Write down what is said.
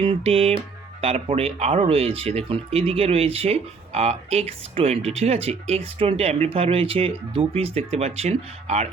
তিনটে, তারপরে আরও রয়েছে দেখুন এদিকে রয়েছে X20, ঠিক আছে, X20 amplifier রয়েছে দু পিস দেখতে পাচ্ছেন। আর